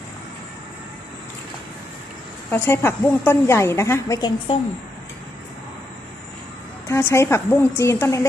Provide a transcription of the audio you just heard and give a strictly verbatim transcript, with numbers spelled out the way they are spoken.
เราใช้ผักบุ้งต้นใหญ่นะคะ ไว้แกงส้ม ถ้าใช้ผักบุ้งจีนต้นเล็ก